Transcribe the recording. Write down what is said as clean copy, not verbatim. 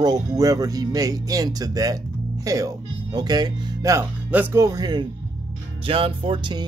Throw whoever he may into that hell. Okay, now let's go over here in John 14.